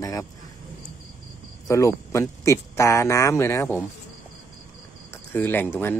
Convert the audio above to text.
นะครับ สรุปมันปิดตาน้ำเลยนะครับผม คือแหล่งตรงนั้น